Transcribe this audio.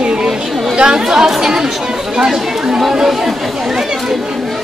Cansu al senin.